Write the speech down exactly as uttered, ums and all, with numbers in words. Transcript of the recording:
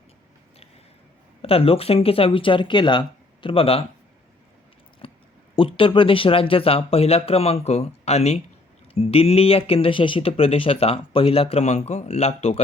आता लोकसंख्येचा विचार केला तर बघा, उत्तर प्रदेश राज्याचा पहिला क्रमांक आणि दिल्ली या केंद्रशासित प्रदेशाचा पहिला क्रमांक लागतो.